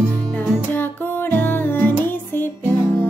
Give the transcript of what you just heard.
राजा को रानी से प्यार।